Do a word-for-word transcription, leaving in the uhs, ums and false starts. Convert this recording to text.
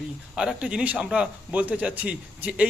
আর একটা জিনিস আমরা বলতে চাচ্ছি যে এই।